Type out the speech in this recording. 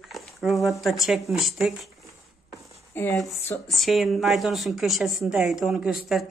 Robotta çekmiştik. Şeyin maydanozun köşesindeydi. Onu göster.